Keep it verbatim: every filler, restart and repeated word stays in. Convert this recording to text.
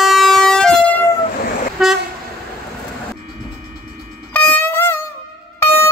(no speech)